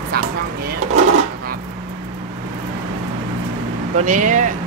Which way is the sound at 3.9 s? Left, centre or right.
Right.